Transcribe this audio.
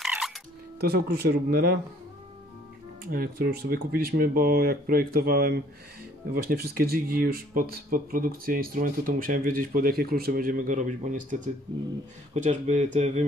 To są klucze Rubnera, które już sobie kupiliśmy, bo jak projektowałem właśnie wszystkie jigi już pod produkcję instrumentu, to musiałem wiedzieć, pod jakie klucze będziemy go robić, bo niestety chociażby te